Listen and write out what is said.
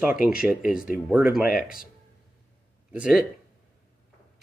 Talking shit is the word of my ex. That's it.